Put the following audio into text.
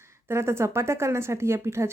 तर आता चपात्या करण्यासाठी या पिठाचे.